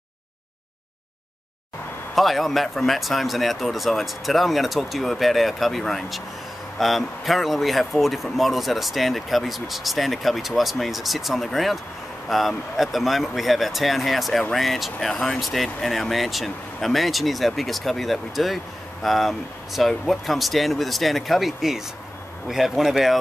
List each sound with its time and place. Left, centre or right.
2.1 s speech: centre